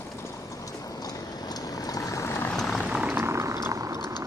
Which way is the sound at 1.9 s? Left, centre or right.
Left.